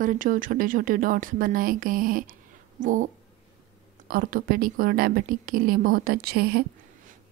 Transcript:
पर जो छोटे छोटे डॉट्स बनाए गए हैं वो ऑर्थोपेडिक और डायबिटिक के लिए बहुत अच्छे हैं।